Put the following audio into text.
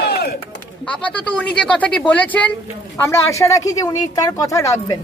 আপাতত উনি যে কথাটি বলেছেন, আমরা আশা রাখি যে উনি তার কথা রাখবেন।